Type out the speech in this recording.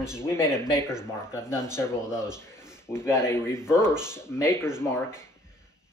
Instance, we made a maker's mark. I've done several of those. We've got a reverse maker's mark.